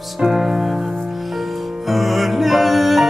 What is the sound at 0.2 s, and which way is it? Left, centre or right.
Music, centre.